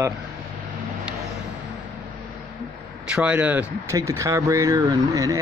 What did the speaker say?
Try to take the carburetor and